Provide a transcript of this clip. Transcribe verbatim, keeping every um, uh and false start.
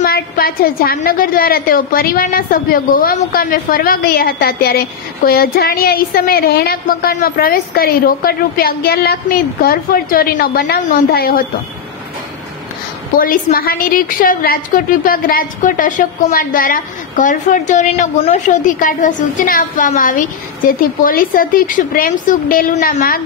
Mart પાછળ જામનગર દ્વારા તેઓ પરિવારના સભ્યો ગોવા મુકામે ફરવા ગયા હતા, ત્યારે કોઈ અજાણ્યા ઈસમે રહેણાંક મકાનમાં પ્રવેશ કરી રોકડ રૂપિયા અગિયાર લાખની ઘરફોડ ચોરીનો બનાવ નોંધાયો હતો. પોલીસ મહાનિરીક્ષક રાજકોટ વિભાગ રાજકોટ અશોક કુમાર દ્વારા ઘરફોડ ચોરીનો ગુનો શોધી કાઢવા સૂચના આપવામાં આવી, જેથી પોલીસ અધિક્ષક પ્રેમસુખ ડેલુના માર્ગ.